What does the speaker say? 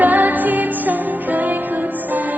รักที่ฉันเคยเข้าใจ